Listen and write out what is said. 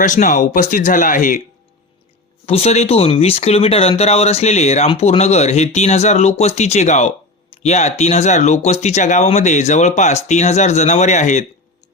प्रश्न उपस्थित झाला आहे. पुसद येथून 20 किलोमीटर अंतरावर असलेले रामपूर नगर हे 3000 लोकवस्तीचे गाव. या 3000 लोकवस्तीच्या गावामध्ये जवळपास 3000 जनावरे आहेत.